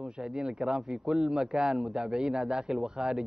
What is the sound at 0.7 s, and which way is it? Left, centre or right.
A man's voice, centre.